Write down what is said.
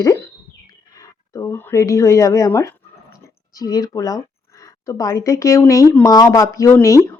তো রেডি হয়ে যাবে আমার চিড়ের পোলাও। তো বাড়িতে কেউ নেই, মা বাপিও নেই।